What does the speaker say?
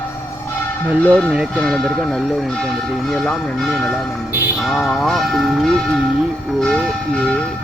நல்லோர் நினைத்த நலம் பெறுக, நல்லோர் நினைத்த நலம் பெறுக. இனியெல்லாம் நன்மை, நலாம் நன்மை. ஆ, உ, இ, ஓ, ஏ.